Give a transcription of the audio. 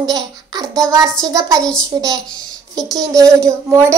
അർദ്ധവാർഷിക പരീക്ഷയുടെ ഫിഖിന്റെ ഒരു മോഡൽ.